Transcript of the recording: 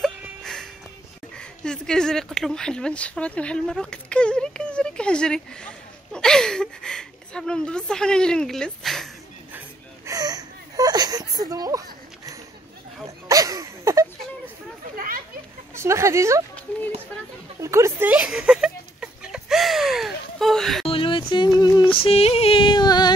جيت كنجري قلت لهم واحد البنت شفراتني واحد المرة، وقت كنجري كنجري كنجري كنسحب لهم بصح وأنا نجري نجلس. تصدموا. شنو خديجة؟ الكرسي. وتمشي.